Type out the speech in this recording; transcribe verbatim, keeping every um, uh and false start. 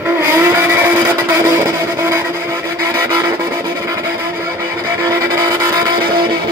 (no speech)